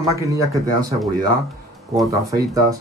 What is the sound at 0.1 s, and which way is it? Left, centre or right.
Speech, centre.